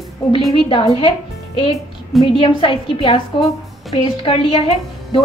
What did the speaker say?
उबली हुई दाल है, एक मीडियम साइज़ की प्याज को पेस्ट कर लिया है, 2।